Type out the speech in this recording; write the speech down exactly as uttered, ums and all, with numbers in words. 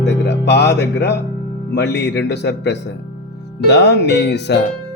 దగ్గర పా దగ్గర మళ్ళీ రెండోసారి ప్రెస్ దా నీ స.